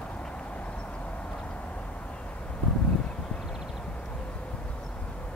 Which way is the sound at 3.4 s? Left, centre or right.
Centre.